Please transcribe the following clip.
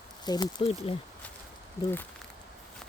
เต็มปืดเลย ดู